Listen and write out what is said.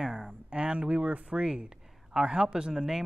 And we were freed. Our help is in the name.